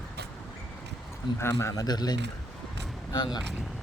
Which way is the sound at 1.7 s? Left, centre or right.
Left.